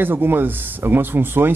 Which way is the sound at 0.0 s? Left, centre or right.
Right.